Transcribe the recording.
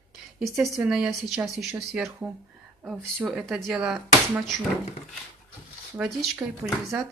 Естественно, я сейчас еще сверху все это дело смочу водичкой, пульверизатором.